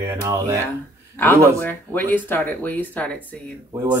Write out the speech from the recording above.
And all that. I don't know where you started seeing. We was.